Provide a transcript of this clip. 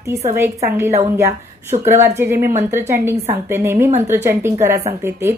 ती सवय एक चांगली लावून घ्या. शुक्रवारचे जे मी मंत्र चॅन्टिंग सांगते, नेहमी मंत्र चॅन्टिंग करा सांगते, ते.